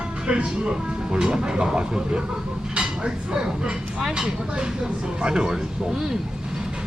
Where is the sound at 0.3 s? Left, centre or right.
Centre.